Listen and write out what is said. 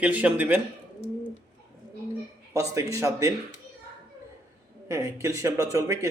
Calcium দিবেন 5 থেকে 7 দিন। হ্যাঁ, ক্যালসিয়ামটা চলবে।